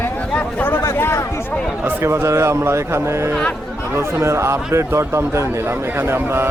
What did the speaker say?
আজকে বাজারে আমরা এখানে রসুনের আপডেট দরদাম জেনে নিলাম। এখানে আমরা